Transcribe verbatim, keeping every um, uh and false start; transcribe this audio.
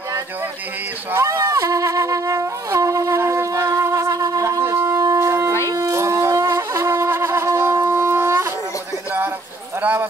ज्योतिः स्वाहा। राम।